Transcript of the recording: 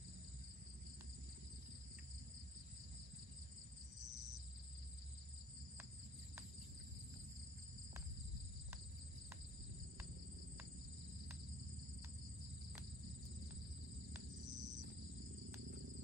(no speech)